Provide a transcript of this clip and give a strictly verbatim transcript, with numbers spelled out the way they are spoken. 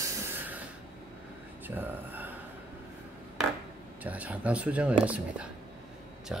자, 자, 잠깐 수정을 했습니다. 자.